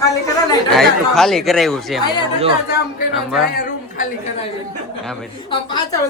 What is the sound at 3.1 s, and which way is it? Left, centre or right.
Speech, centre.